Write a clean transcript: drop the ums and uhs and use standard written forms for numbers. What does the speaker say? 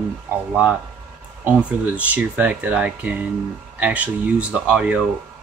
A lot, only for the sheer fact that I can actually use the audio.